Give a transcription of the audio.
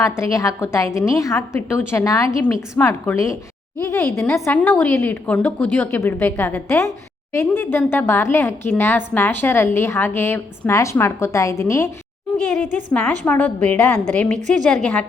ಪಾತ್ರೆಗೆ ಹಾಕೋತಾ ಇದ್ದೀನಿ. ಹಾಕಿಬಿಟ್ಟು ಚೆನ್ನಾಗಿ ಮಿಕ್ಸ್ ಮಾಡ್ಕೊಳ್ಳಿ. ಈಗ ಇದನ್ನು ಸಣ್ಣ ಉರಿಯಲ್ಲಿ ಇಟ್ಕೊಂಡು ಕುದಿಯೋಕೆ ಬಿಡಬೇಕಾಗತ್ತೆ. ಬೆಂದಿದ್ದಂಥ ಬಾರ್ಲೆ ಅಕ್ಕಿನ ಸ್ಮ್ಯಾಶರಲ್ಲಿ ಹಾಗೆ ಸ್ಮ್ಯಾಶ್ ಮಾಡ್ಕೋತಾ ಇದ್ದೀನಿ. ನಿಮಗೆ ಈ ರೀತಿ ಸ್ಮ್ಯಾಶ್ ಮಾಡೋದು ಬೇಡ ಅಂದರೆ ಮಿಕ್ಸಿ ಜಾರ್ಗೆ ಹಾಕಿ.